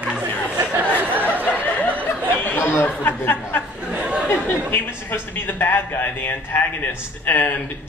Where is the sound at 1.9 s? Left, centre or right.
Right.